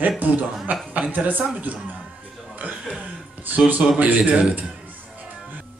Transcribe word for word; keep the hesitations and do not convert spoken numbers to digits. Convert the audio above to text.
Hep buradan ama. Enteresan bir durum yani. Soru sormak isteyen. Evet evet.